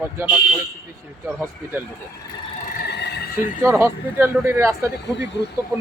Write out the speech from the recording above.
বিপজ্জনক পরিস্থিতি শিলচর হসপিটাল রোডে। শিলচর হসপিটাল রোডের রাস্তাটি খুবই গুরুত্বপূর্ণ।